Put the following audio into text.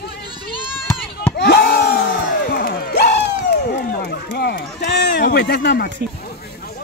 Oh my God. Damn. Oh wait, that's not my team.